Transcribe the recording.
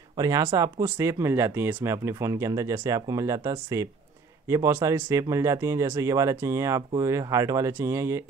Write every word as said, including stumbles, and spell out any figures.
और यहाँ से आपको शेप मिल जाती है इसमें अपने फ़ोन के अंदर, जैसे आपको मिल जाता है शेप, ये बहुत सारी शेप मिल जाती हैं। जैसे ये वाला चाहिए आपको, हार्ट वाले चाहिए, ये।